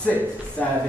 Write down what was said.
6, 7.